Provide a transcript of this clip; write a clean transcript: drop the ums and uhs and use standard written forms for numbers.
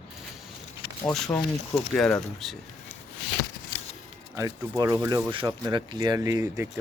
অসংখ্য পেয়ারা ধরছে। আর একটু বড় হলে অবশ্য আপনারা ক্লিয়ারলি দেখতে।